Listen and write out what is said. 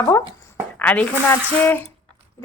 আর এখানে আছে।